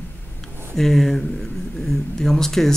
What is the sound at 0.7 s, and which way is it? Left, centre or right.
Speech, centre.